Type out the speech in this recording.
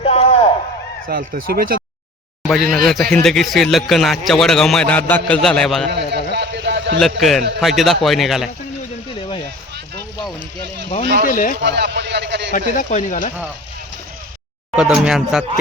चालतंय, शुभेच्छा. संभाजीनगरचा हिंदकेसरी लक्कन आजच्या वडगाव मैदानात दाखल झालाय बघा. लक्कन फाटी दाखवाय निघालाय. नियोजन केलंय भैया? भाऊनी केलंय. फाटी दाखवाय निघाला. कदम यांचा.